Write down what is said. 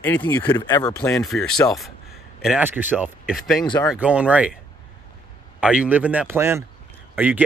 Anything you could have ever planned for yourself. And ask yourself, if things aren't going right, are you living that plan? Are you getting